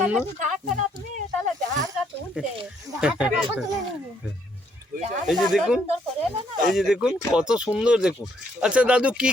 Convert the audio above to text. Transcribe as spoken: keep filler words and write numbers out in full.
এই যে দেখুন, এই যে দেখুন কত সুন্দর দেখুন। আচ্ছা দাদু, কি?